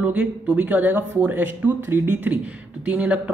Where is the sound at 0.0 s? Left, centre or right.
Centre.